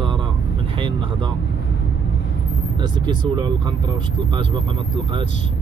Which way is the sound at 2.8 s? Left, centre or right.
Centre.